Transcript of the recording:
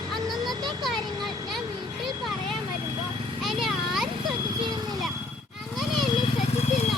അന്നന്നത്തെ കാര്യങ്ങൾ ഞാൻ വീട്ടിൽ പറയാൻ വരുമ്പോൾ എന്നെ ആരും ശ്രദ്ധിച്ചിരുന്നില്ല. അങ്ങനെ എന്നെ ശ്രദ്ധിച്ചിരുന്ന.